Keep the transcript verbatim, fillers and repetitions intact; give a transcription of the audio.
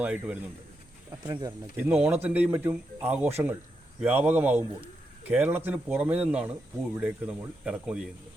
ആയിട്ട് വരുന്നുണ്ട്. ഇന്ന് ഓണത്തിന്റെയും മറ്റും ആഘോഷങ്ങൾ വ്യാപകമാകുമ്പോൾ കേരളത്തിന് പുറമേ നിന്നാണ് പൂ ഇവിടേക്ക് നമ്മൾ ഇറക്കുമതി ചെയ്യുന്നത്.